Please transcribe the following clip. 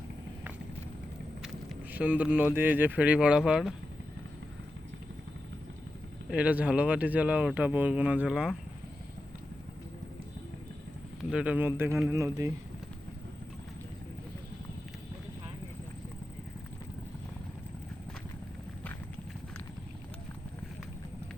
সুন্দর নদী, এই যে ফেরি পারাপার। এটা ঝালকাঠি জেলা, ওটা বরগুনা জেলা, দুইটার মধ্যেখানে নদী।